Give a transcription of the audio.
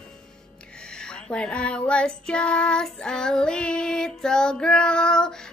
When I was just a little girl,